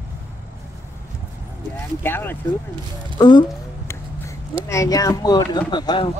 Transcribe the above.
Giờ ăn cháo là sướng. Ừ. Bữa nay nha, mưa nữa mà phải không?